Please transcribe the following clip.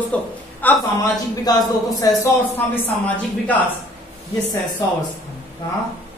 दोस्तों अब सामाजिक विकास दोस्तों, शैशवावस्था में सामाजिक विकास, ये शैशवावस्था कहाँ?